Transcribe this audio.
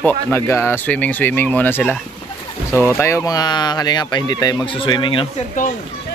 Po, nag-swimming-swimming muna sila. So tayo mga kalingap ay hindi tayo magsuswimming, no?